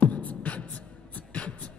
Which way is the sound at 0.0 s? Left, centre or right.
Left.